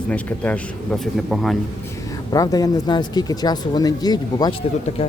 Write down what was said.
Знижки теж досить непогані. Правда, я не знаю, скільки часу вони діють, бо бачите, тут таке.